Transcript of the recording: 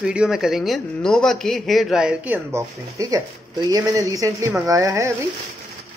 Video में करेंगे नोवा के हेयर ड्रायर की अनबॉक्सिंग, ठीक है। तो ये मैंने रिसेंटली मंगाया है अभी।